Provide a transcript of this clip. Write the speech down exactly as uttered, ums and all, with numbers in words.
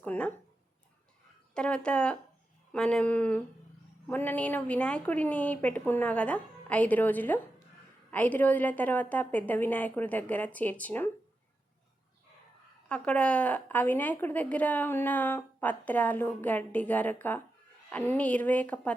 కున్నా. తర్వాత మనం మొన్న నేను వినాయకుడిని పెట్టుకున్నా కదా ఐదు రోజులు. ఐదు రోజుల తర్వాత పెద్ద వినాయకుడి దగ్గర చేర్చినాం. అక్కడ ఆ వినాయకుడి దగ్గర ఉన్న పత్రాలు, గడ్డి, గరక అన్నీ ఇరవై ఒక.